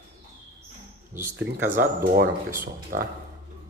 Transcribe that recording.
Os trincas adoram, pessoal, tá?